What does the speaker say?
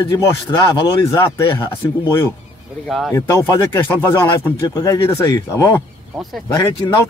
De mostrar, valorizar a terra, assim como eu. Obrigado. Então fazer questão de fazer uma live contigo qualquer dia desse aí, tá bom? Com certeza. Pra gente.